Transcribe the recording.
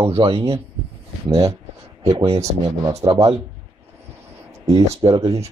Um joinha, né? Reconhecimento do nosso trabalho. E espero que a gente